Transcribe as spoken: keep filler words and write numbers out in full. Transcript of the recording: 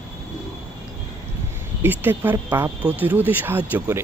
ইস্তেগফার পাপ প্রতিরোধে সাহায্য করে।